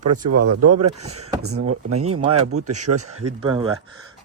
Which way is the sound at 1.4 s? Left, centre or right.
Right.